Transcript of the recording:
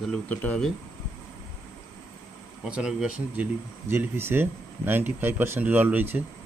তাহলে উত্তরটা হবে 95%। জেলিফিশে 95% জল রয়েছে।